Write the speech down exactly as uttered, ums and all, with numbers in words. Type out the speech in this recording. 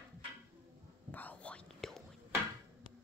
Bro, what you doing?